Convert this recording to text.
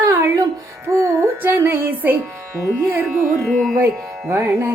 நாளும் பூஜனை செய் உயர் குருவை.